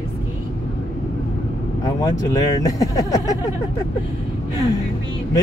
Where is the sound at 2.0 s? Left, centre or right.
Centre.